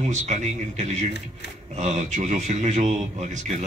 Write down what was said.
Who's cunning, intelligent, जो जो फिल्में जो इसके।